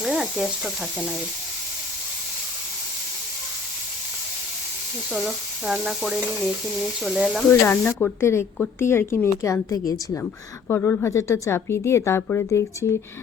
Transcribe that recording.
না টেস্টও থাকে না এর। চলো রান্না করে নিই, মেয়েকে নিয়ে চলে এলাম। তো রান্না করতে করতেই আর কি মেয়েকে আনতে গিয়েছিলাম। পটল ভাজাটা চাপিয়ে দিয়ে তারপরে দেখছি।